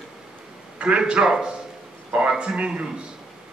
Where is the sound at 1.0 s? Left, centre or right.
Centre.